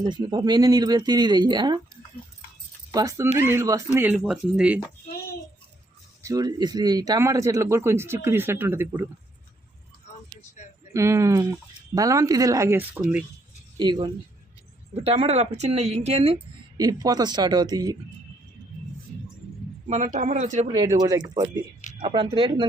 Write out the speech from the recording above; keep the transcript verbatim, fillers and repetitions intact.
చేస్తుంది పాపం. ఎన్ని నీళ్ళు పోయి తెలియదు అయ్యా. వస్తుంది, నీళ్ళు వస్తుంది, వెళ్ళిపోతుంది. చూడు, అసలు ఈ టమాటా చెట్లకు కూడా కొంచెం చిక్కు తీసినట్టు ఉంటుంది ఇప్పుడు. ఉమ్, బలవంత ఇదే లాగేసుకుంది. ఇగోండి, ఇప్పుడు టమాటాలు అప్పుడు చిన్న, ఇంకేంది, ఈ పూత స్టార్ట్ అవుతాయి. మనం టమాటాలు వచ్చేటప్పుడు రేటు కూడా తగ్గిపోద్ది. అప్పుడు అంత రేటు ఉందని.